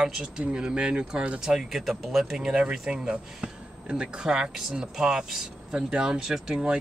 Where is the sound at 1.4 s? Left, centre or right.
Centre.